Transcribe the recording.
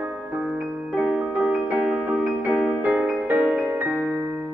(no speech)